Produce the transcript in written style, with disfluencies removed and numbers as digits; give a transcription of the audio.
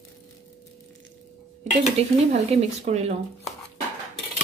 এতিয়া গোটেইখিনি ভালকৈ মিক্স কৰি লওঁ।